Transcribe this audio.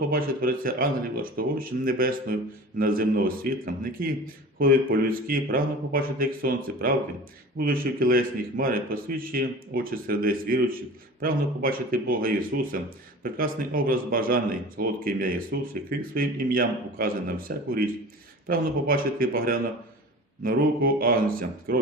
Побачити Творця ангелів, влаштовувачем небесного і надземного світла, який ходить по-людськи, прагну побачити, як сонце правди, будучи в тілесній хмарі, просвічує очі сердець віруючих, прагну побачити Бога Ісуса, прекрасний образ бажаний, солодке ім'я Ісуса, який своїм ім'ям указує на всяку річ. Прагну побачити багряну на руку Агнця, кров.